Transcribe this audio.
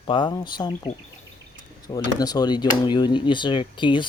Pang 10. Solid na solid yung unit ni Sir Case.